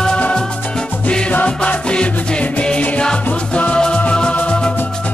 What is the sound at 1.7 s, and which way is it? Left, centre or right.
Music, left.